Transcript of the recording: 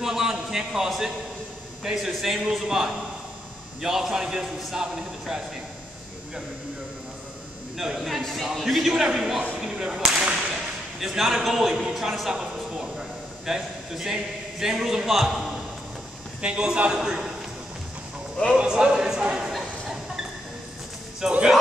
Line, you can't cross it. Okay, so the same rules apply. Y'all trying to get us from stopping to hit the trash can. No, you can do whatever you want. You can do whatever you want. You're on defense. It's not a goalie, but you're trying to stop us from scoring. Okay? So same rules apply. Can't go inside the three. Can't go inside the three. So good.